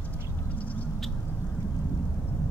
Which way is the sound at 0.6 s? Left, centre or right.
Centre.